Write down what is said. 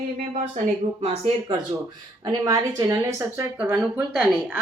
Members અને ગ્રુપમાં share કરજો અને મારી ચેનલને સબસ્ક્રાઈબ કરવાનું ભૂલતા નહીં.